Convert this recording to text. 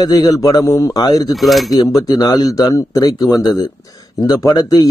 தேவதைகள் படமும் 1984 தான் திரைக்கு வந்தது. இந்த படத்தை